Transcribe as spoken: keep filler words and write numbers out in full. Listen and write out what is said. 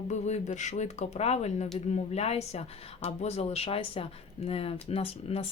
Роби вибір швидко, правильно, відмовляйся або залишайся на, на.